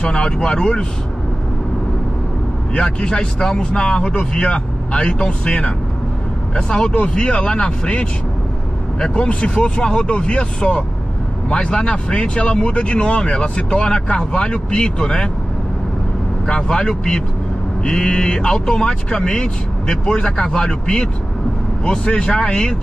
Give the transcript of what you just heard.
Nacional de Guarulhos. E aqui já estamos na rodovia Ayrton Senna. Essa rodovia lá na frente é como se fosse uma rodovia só, mas lá na frente ela muda de nome, ela se torna Carvalho Pinto, né? Carvalho Pinto. E automaticamente, depois da Carvalho Pinto, você já entra.